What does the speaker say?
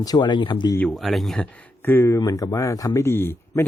ชั่วแล้วยังทำดีอยู่อะไรเงี้ยคือเหมือนกับว่าทำไม่ดีไม่